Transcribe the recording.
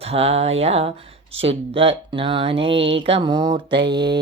ശുദ്ധജ്ഞാനൈകമൂർത്തയേ.